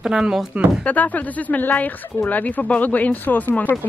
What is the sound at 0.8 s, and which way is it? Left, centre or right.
A woman's voice, left.